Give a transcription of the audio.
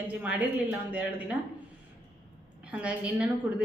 ಗಂಜಿ ಮಾಡಿರಲಿಲ್ಲ ಒಂದೆರಡು ದಿನ, ಹಾಗಾಗಿ ನಿನ್ನೆನೂ ಕುಡ್ದಿಲ್ಲ.